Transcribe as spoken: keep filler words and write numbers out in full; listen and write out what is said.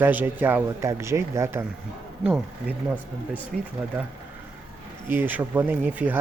Все життя отак жить, да, там, ну, відносно без світла, да, і щоб вони ніфіга.